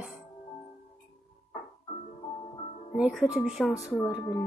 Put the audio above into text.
Ne kötü bir şansım var benim.